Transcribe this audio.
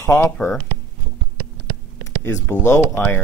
Copper is below iron.